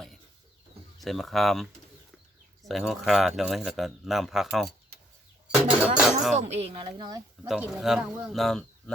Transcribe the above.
ใส่มะขาม ใส่หัวคราพี่น้องเอ้ยแล้วก็น้ำผักเฮา น้ำผักเฮาต้มเองนะพี่น้องเอ้ยมากินเลยพี่น้องเบิ่ง น้ำ